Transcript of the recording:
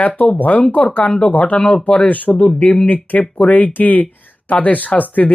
এত ভয়ঙ্কর কাণ্ড ঘটানোর পরে শুধু ডিম নিক্ষেপ করেই কি তাদের শাস্তি?